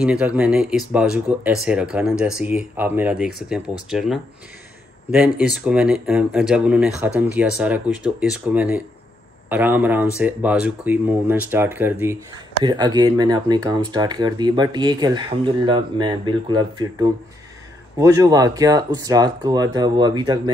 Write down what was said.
महीने तक मैंने इस बाजू को ऐसे रखा ना, जैसे ये आप मेरा देख सकते हैं पोस्चर ना। Then इसको मैंने जब उन्होंने ख़त्म किया सारा कुछ, तो इसको मैंने आराम आराम से बाजू की मूवमेंट स्टार्ट कर दी। फिर अगेन मैंने अपने काम स्टार्ट कर दिए। बट ये कि अल्हम्दुलिल्लाह मैं बिल्कुल अब फिट हूँ। वो जो वाक़या उस रात को हुआ था वो अभी तक मैं।